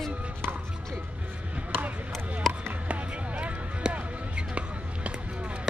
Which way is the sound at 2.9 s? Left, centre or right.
Right.